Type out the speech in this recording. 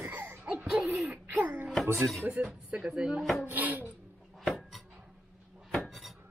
不是，不是这个声音。